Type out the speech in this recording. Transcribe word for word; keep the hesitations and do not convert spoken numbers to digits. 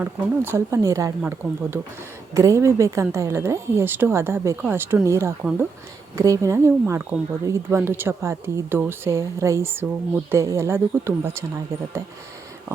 ಮಾಡಿಕೊಂಡು ಒಂದು ಸ್ವಲ್ಪ ನೀರು ಆ್ಯಡ್ ಮಾಡ್ಕೊಬೋದು. ಗ್ರೇವಿ ಬೇಕಂತ ಹೇಳಿದ್ರೆ ಎಷ್ಟು ಹದ ಬೇಕೋ ಅಷ್ಟು ನೀರು ಹಾಕ್ಕೊಂಡು ಗ್ರೇವಿನ ನೀವು ಮಾಡ್ಕೊಬೋದು. ಇದು ಒಂದು ಚಪಾತಿ, ದೋಸೆ, ರೈಸು, ಮುದ್ದೆ ಎಲ್ಲದಕ್ಕೂ ತುಂಬ ಚೆನ್ನಾಗಿರುತ್ತೆ.